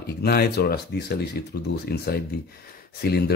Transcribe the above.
ignites or as diesel is introduced inside the cylinder.